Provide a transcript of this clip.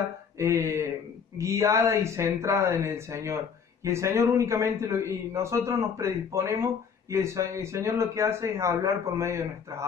guiada y centrada en el Señor. Y el Señor únicamente, y nosotros nos predisponemos, y el Señor lo que hace es hablar por medio de nuestras